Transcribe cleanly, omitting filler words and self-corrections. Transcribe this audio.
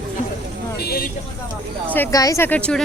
So guys, అక్కడ చూడండి.